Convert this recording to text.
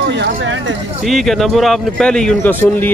ठीक है, नंबर आपने पहले ही उनका सुन लिया।